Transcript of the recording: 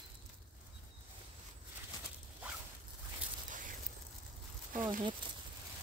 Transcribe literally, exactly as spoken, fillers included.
พ่อเห็ด